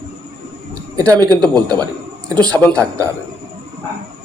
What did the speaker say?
এটা আমি কিন্তু বলতে পারি, একটু সাবধান থাকতে হবে।